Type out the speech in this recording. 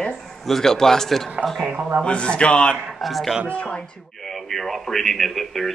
Liz got blasted. Okay, hold on one Liz is second. gone. She's gone. She was trying to. We are operating as if there is.